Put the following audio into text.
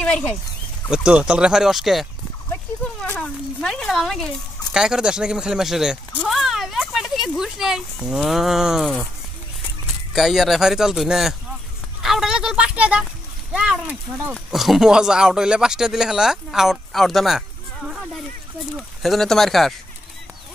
মারি খাই। ওই তো তাহলে রেফারি অসকে। কি করব এখন? মারি খেলে ভালো লাগে। কাই করে দেশ নাকি খালি মাসে রে? হ্যাঁ, এক পাটি থেকে ঘুষ নেই। কাই আর রেফারি তাল তুই না। আউট হলে তোর 5 টাকা দাও। যা আউট নাই, নটা। মজা, আউট হইলে 5টা দিলে খেলা আউট আউট দা না। নটা ডাইরেক্ট করে দিব। সেজন্য তো মার খাস।